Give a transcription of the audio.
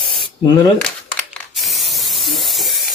Bunları.